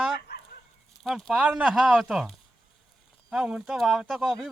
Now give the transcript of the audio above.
પણ પાર ના આવતો. હા, હું તો વાવતો કોફી.